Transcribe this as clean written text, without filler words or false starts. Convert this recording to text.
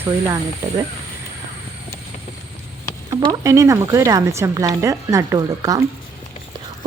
സോയിലാണ് ഇട്ടത്. അപ്പോൾ ഇനി നമുക്ക് രാമച്ചം പ്ലാന്റ് നട്ടു കൊടുക്കാം.